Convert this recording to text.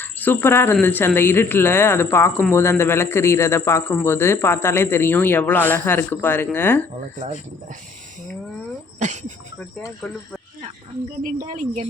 சூப்பராக இருந்துச்சு அந்த இருட்டில் அதை பார்க்கும்போது, அந்த விளக்கெரியறதை பார்க்கும்போது பார்த்தாலே தெரியும் எவ்வளோ அழகாக இருக்குது பாருங்கள். அவ்வளோ கிளாரிட்டி இல்லை. அங்கே நின்றாலும் இங்கே.